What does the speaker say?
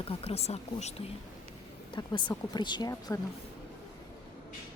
Така краса коштує. Так високо причеплено.